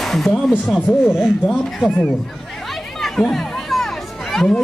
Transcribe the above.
Dames gaan voor, hè? Dames gaan voor. Ja.